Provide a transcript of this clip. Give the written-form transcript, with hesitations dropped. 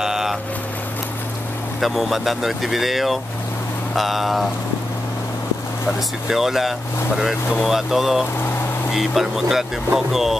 Estamos mandando este video para decirte hola, para ver cómo va todo y para mostrarte un poco.